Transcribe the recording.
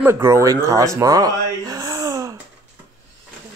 I'm a growing Cosmog.